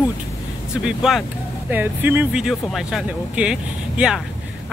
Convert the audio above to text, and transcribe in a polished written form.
Good to be back filming video for my channel, okay? Yeah.